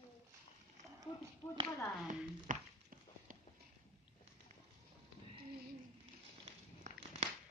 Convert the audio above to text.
Putus, putus balam.